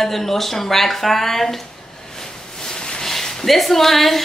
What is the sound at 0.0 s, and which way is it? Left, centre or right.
A woman's voice, centre.